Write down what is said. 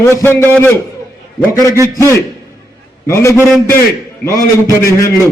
మోసం కాదు. ఒకరికిచ్చి నలుగురుంటే 4 15.